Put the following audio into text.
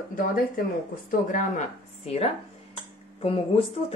Dodajte mu oko 100 grama sira. Po mogućstvu.